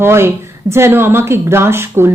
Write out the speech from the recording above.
ভয় যেন আমাকে গ্রাস করল।